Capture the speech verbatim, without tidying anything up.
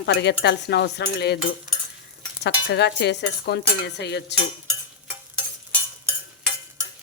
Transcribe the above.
పరిగెత్తాల్సిన అవసరం లేదు, చక్కగా చేసేసుకొని తినేసేయచ్చు.